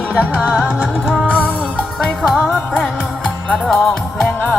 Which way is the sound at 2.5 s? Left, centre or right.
Left.